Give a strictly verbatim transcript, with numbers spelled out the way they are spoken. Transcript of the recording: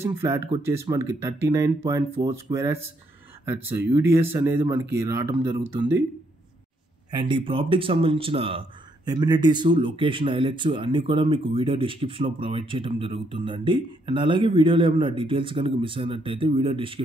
ఫ్లాట్కి వచ్చేసి మనకి thirty nine point four square yards it's U D S అనేది మనకి రావడం జరుగుతుంది. అండ్ ఈ ప్రాపర్టీకి సంబంధించిన amenities, location highlights అన్నీ కూడా మీకు వీడియో డిస్క్రిప్షన్లో ప్రొవైడ్ చేయడం జరుగుతుందండి. అండ్ అలాగే వీడియోలో ఏమైనా డీటెయిల్స్ కనుక మిస్ అయినట్టయితే వీడియో డిస్క్రిప్షన్.